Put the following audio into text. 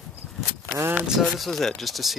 And so this was it, just to see.